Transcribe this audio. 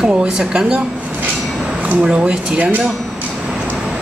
Cómo voy sacando, cómo lo voy estirando.